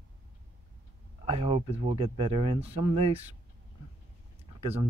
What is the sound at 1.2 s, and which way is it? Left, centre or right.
Speech, centre.